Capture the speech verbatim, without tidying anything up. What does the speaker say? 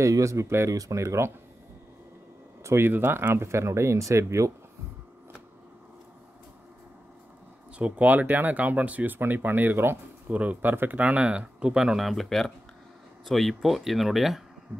USB player use பண்ணியிருக்கிறோம். So இதுதான் ஆம்ப்ளிஃபையர்னுடைய inside view. So குவாலிட்டியான காம்பனன்ட்ஸ் யூஸ் பண்ணி பண்ணியிருக்கிறோம். ஒரு பர்ஃபெக்டான two point one amplifier. So இப்போது இதனுடைய